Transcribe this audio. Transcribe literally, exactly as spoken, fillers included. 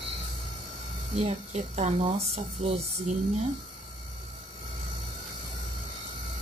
E aqui tá a nossa florzinha.